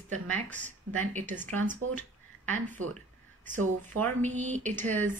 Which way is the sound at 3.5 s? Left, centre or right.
Right.